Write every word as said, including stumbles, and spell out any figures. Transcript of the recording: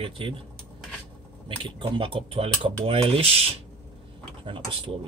Make it come back up to a little boilish. Turn up the stove.